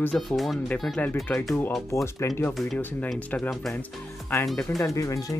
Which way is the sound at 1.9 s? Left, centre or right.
Left.